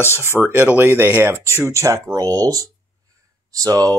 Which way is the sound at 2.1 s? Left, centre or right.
Right.